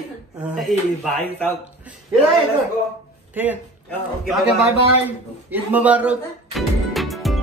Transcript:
ए भाई साहब। ठीक है, okay, bye bye, Eid Mubarak.